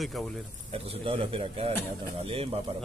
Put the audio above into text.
Cabulero. El resultado de la feria acá en Alto Galén va para.